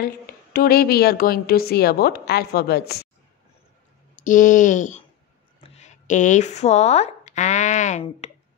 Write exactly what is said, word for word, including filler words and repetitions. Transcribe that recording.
Today we are going to see about alphabets. A. A for ant.